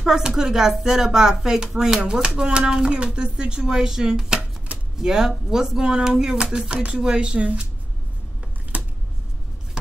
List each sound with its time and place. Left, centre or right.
0.0 s speech: centre